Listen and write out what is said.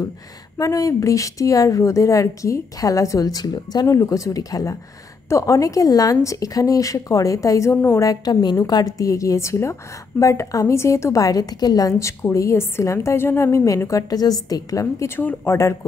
মানে ওই বৃষ্টি আর রোদের আর কি খেলা চলছিল, যেন লুকোচুরি খেলা। তো অনেকে লাঞ্চ এখানে এসে করে, তাই জন্য ওরা একটা মেনু কার্ড দিয়ে গিয়েছিল। বাট আমি যেহেতু বাইরে থেকে লাঞ্চ করেই এসেছিলাম, তাই জন্য আমি মেনু কার্ডটা জাস্ট দেখলাম, কিছু অর্ডার।